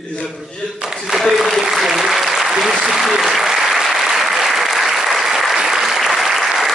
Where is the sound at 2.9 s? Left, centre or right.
Centre.